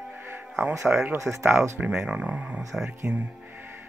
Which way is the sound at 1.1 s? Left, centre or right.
Right.